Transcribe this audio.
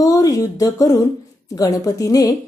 युद्ध करून गणपतीने.